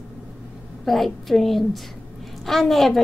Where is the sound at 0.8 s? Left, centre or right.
Centre.